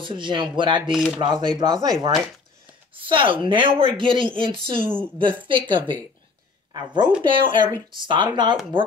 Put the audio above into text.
To the gym, what I did, blase, blase, right? So now we're getting into the thick of it. I wrote down started out working.